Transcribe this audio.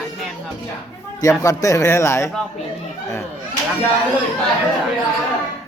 แม่นครับ เตรียมกอนเตอร์ไปหลาย รับรองปีนี้คือร่างกาย